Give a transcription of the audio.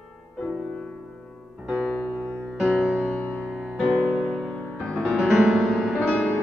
(no speech)